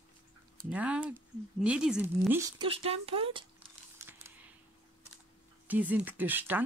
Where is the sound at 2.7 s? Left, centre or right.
Centre.